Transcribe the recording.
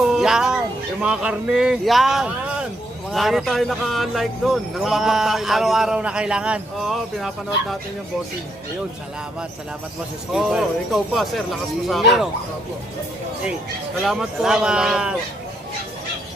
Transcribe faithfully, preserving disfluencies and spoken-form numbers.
Yan. Yung mga karne. Yan. Yan. Mga Lagi tayo naka-like doon. Yung mga Nakaabang tayo lagi araw-araw na kailangan. doon. Oo, pinapanood natin yung bossing. Ayun, salamat. Salamat, Boss Skipper. Oo, ikaw pa, sir. Lakas mo sa akin. Yun, oh. Opo. Okay. Salamat po. Salamat. Salamat po.